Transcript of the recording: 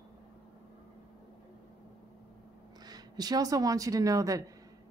And she also wants you to know that